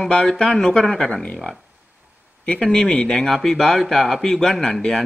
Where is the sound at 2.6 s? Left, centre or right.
Centre.